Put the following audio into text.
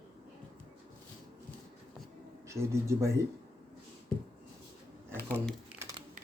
সেই ঐতিহ্যবাহী এখন।